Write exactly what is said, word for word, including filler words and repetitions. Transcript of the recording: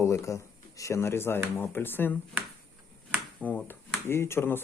Ще нарізаємо апельсин. От, і чорнослив.